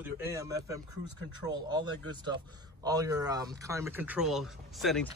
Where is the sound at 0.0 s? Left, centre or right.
Centre.